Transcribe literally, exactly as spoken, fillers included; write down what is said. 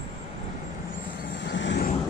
(no speech)